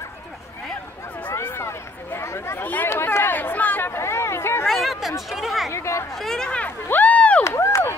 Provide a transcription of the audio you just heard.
Even further. Come on. Be careful. Right at them. Straight ahead. You're good. Straight ahead. Woo! Woo!